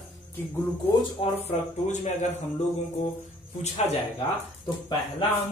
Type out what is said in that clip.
कि ग्लूकोज और फ्रक्टोज में अगर हम लोगों को पूछा जाएगा तो पहला।